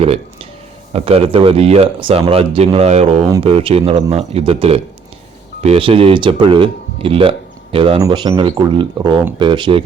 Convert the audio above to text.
അക്കാലത്തെ വലിയ സാമ്രാജ്യങ്ങളായ റോമും പേർഷ്യയും നടന്ന യുദ്ധത്തിൽ പേർഷ്യ ജയിച്ചപ്പോൾ ഇല്ല, ഏതാനും വർഷങ്ങൾക്കുള്ളിൽ റോം പേർഷ്യയെ.